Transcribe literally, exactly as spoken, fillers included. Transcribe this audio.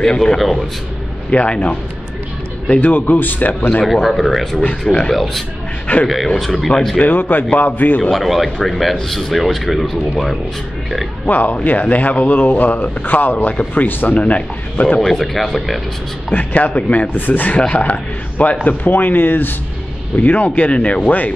They have little helmets. Yeah, I know. They do a goose step when they walk. like A carpenter answer with tool belts. Okay, what's going to be next? Like, they look like Bob Vila. You know, why do I like praying mantises? They always carry those little Bibles. Okay. Well, yeah, they have a little uh, collar like a priest on their neck. But the well, only if they're Catholic mantises. Catholic mantises. But the point is, well, you don't get in their way.